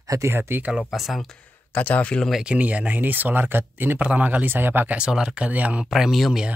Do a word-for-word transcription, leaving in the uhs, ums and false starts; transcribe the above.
Hati-hati kalau pasang kaca film kayak gini ya. Nah, ini Solar Guard, ini pertama kali saya pakai Solar Guard yang premium ya.